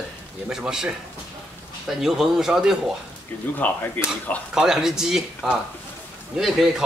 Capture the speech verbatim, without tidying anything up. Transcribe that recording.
也没什么事，在牛棚烧点火，给牛烤还给你烤，烤两只鸡啊，牛也可以烤。